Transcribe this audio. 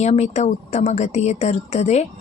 ನಿಯಮಿತ ಉತ್ತಮ ಗತಿಗೆ ತರುತ್ತದೆ.